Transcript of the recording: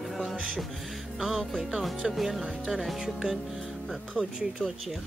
的方式，然后回到这边来，再来去跟扣具做结合。